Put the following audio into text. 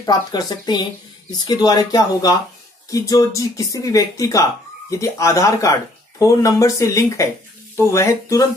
प्राप्त कर सकते हैं। इसके द्वारा क्या होगा कि जो किसी भी व्यक्ति का यदि आधार card phone number से लिंक है तो वह तुरंत।